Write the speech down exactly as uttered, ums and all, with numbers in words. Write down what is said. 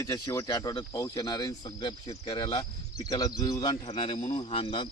शेवटच्या आठवड्यात पाऊस येणार आहे, सगळ्या शेतकऱ्याला पिकाला जीवदान ठरणार आहे, म्हणून हा अंदाज.